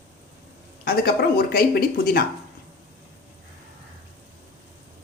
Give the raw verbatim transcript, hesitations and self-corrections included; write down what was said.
அதுக்கப்புறம் ஒரு கைப்பிடி புதினா.